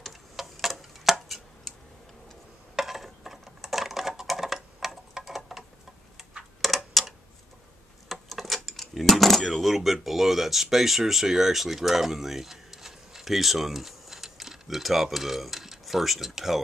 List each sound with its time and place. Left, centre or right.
0.4 s tick-tock: centre
1.1 s chopping: centre
2.7 s typing: centre
6.6 s a sound: centre
8.1 s speech: centre